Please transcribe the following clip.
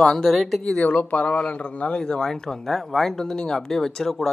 அந்த ரேட்டுக்கு இது எவ்வளோ பரவாயில்லன்றதுனால இதை வாங்கிட்டு வந்தேன். வாங்கிட்டு வந்து நீங்கள் அப்படியே வச்சிடக்கூடாது.